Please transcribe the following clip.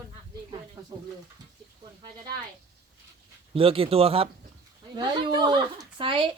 อ่ะดีเบอร์หนึ่ง ผสมเลย 10 คนใครจะได้ เหลือกี่ตัวครับ เหลืออยู่ไซส์